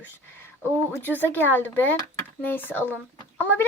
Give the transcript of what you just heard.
Oo, ucuza geldi be. Neyse alın. Ama bir